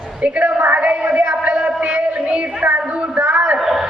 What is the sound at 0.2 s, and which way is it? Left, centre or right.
Speech, right.